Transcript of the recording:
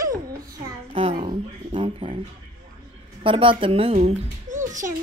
Oh, okay. What about the moon?